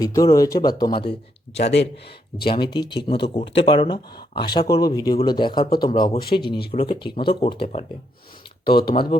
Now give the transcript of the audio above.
ভীত রয়েছে বা তোমাদের যাদের জ্যামিতি ঠিকমতো করতে পারো না, আশা করব ভিডিওগুলো দেখার পর তোমরা অবশ্যই জিনিসগুলোকে ঠিকমতো করতে পারবে। তো তোমাদের।